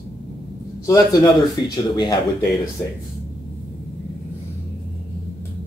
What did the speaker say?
So that's another feature that we have with DataSafe.